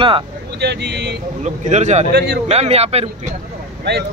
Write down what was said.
ना। पूजा जी। हम लोग किधर जा रहे हैं? मैम यहाँ पे रुकिए।